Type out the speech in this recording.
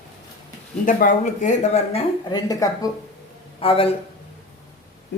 இந்த பவுலுக்கு இதை பாருங்க, 2 கப்பு அவல்.